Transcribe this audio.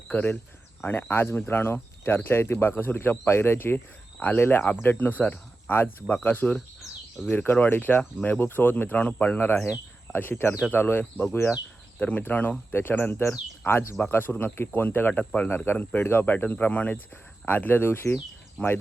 करेल. आणि आज मित्रांनो, चर्चा आहे ती बकासूरच्या पायऱ्याची. आलेल्या अपडेटनुसार आज बकासूर विरकरवाडीच्या मेहबूबसोबत मित्रांनो पळणार आहे, अशी चर्चा चालू आहे. बघूया. तर मित्रांनो, त्याच्यानंतर आज बकासूर नक्की कोणत्या गटात पळणार, कारण पेडगाव पॅटर्नप्रमाणेच आदल्या दिवशी मैदान.